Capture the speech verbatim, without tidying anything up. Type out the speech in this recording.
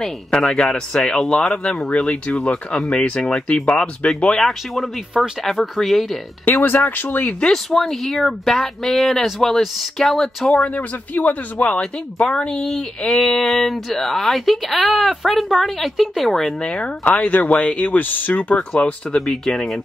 And I gotta say, a lot of them really do look amazing, like the Bob's Big Boy, actually one of the first ever created. It was actually this one here, Batman, as well as Skeletor, and there was a few others as well. I think Barney and uh, I think uh, Fred and Barney, I think they were in there. Either way, it was super close to the beginning, and